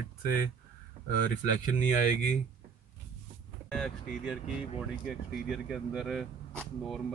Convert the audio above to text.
से रिफ्लेक्शन नहीं आएगी। एक्सटीरियर की बॉडी के एक्सटीरियर के अंदर नॉर्मल।